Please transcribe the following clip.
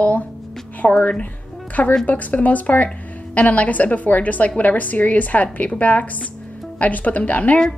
Hard covered books for the most part. And then, like I said before, just like whatever series had paperbacks, I just put them down there.